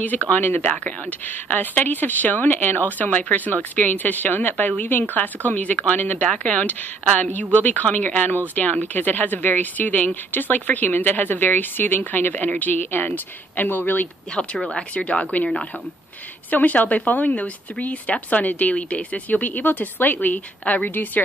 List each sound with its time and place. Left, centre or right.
0.3 s a woman's voice: left
14.8 s a woman's voice: left
16.4 s speech: left